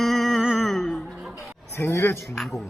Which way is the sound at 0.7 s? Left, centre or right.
Centre.